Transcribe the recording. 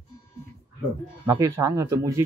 Mà khi sáng tơ mu.